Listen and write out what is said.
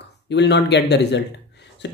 You will not get the result. So